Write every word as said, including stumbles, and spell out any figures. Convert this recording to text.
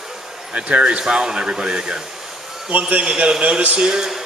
And Terry's fouling everybody again. One thing you got to notice here.